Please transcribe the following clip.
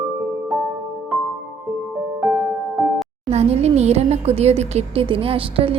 ನಾನಿಲ್ಲಿ ನೀರನ್ನು ಕುದಿಯೋದಕ್ಕೆ ಇಟ್ಟಿದ್ದೀನಿ. ಅಷ್ಟರಲ್ಲಿ.